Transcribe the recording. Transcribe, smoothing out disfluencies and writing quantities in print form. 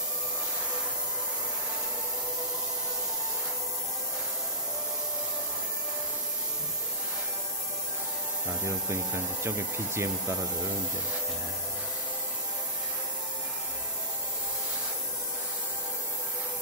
라디오 끄니까 이제 저기 BGM 깔아줘요, 이제. 예.